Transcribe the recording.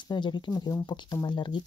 Pero ya vi que me quedó un poquito más larguito.